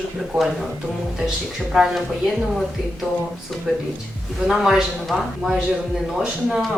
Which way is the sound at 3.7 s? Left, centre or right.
Centre.